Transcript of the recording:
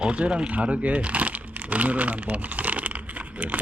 어제랑 다르게 오늘은 한번.